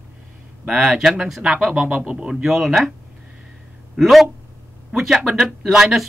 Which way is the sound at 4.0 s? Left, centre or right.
Centre.